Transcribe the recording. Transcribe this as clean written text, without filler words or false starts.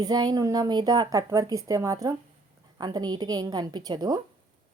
Design ఉన్న మీద cut work ఇస్తే మాత్రం అంత నీట్గా ఏం కనిపించదు.